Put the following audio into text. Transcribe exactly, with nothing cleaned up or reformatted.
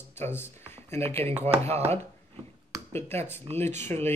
Does end up getting quite hard, but that's literally.